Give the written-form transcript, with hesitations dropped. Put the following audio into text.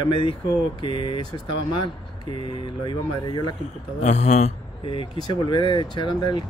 Ya me dijo que eso estaba mal, que lo iba a madrear yo la computadora. Ajá. Quise volver a echar a andar el